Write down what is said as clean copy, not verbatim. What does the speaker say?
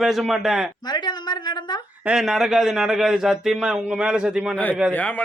பேச மாட்டேன். மறுபடியும் அந்த மாதிரி நடந்தா? ஏய், நடக்காது நடக்காது, சத்தியமா உங்க மேல சத்தியமா நடக்காது. ஏன்?